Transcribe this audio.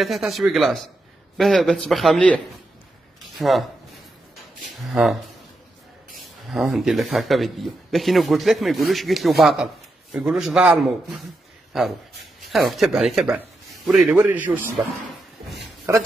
تاع essuie-glace باه تصبخها مليح. ها ها ها، ندير لك هكا فيديو، لكن قلت لك ما يقولوش قلت له باطل، ما يقولوش ظالمو. ها روح ها روح، تبعني تبعني، وريلي وريلي شو السبق.